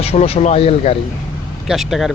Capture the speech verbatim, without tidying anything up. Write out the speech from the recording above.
ষোলো ষোলো আইএল গাড়ি, ক্যাশ টাকার।